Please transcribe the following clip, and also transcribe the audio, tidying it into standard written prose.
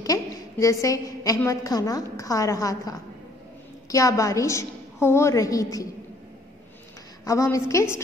ठीक है, जैसे अहमद खाना खा रहा था, क्या बारिश हो रही थी। अब हम इसके